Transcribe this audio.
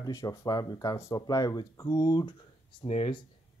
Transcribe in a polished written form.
Your farm, you can supply with good snails.